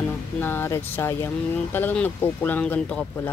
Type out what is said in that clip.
Na red Siam, yung talagang nagpupula ng ganito kapula.